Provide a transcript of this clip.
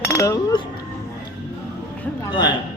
อร่อย